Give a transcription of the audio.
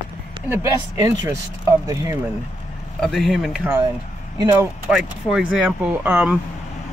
In the best interest of the humankind. You know, like, for example,